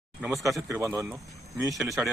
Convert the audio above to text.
नमस्कार शेतकरी बांधवांनो, मी शैलेश.